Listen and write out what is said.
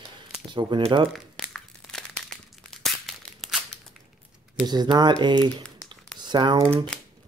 Let's open it up. This is not a sound.